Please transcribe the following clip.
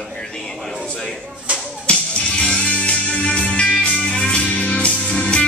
Here then, you know what I'm saying?